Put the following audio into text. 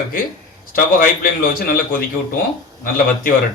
இருக்குது. ஸ்டவ்வை ஹை ஃப்ளேமில் வச்சு நல்லா கொதிக்க விட்டுவோம். நல்லா வத்தி வரட்டும்.